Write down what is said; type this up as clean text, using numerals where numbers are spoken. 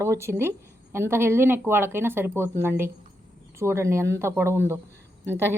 వచ్చింది. ఎంత healthy neck వాళ్ళకైనా సరిపోతుందండి. చూడండి ఎంత పొడవు ఉందో. ఎంత.